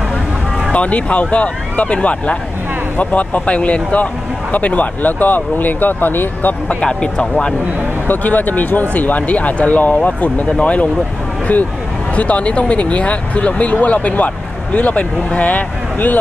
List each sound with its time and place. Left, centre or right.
0.7 s speech: left
6.7 s speech: centre
8.1 s speech: left
11.5 s speech: left
12.2 s speech: left